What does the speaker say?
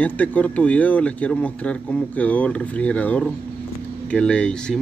En este corto video les quiero mostrar cómo quedó el refrigerador que le hicimos.